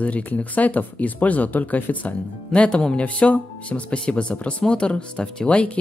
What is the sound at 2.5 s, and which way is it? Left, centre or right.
Speech, left.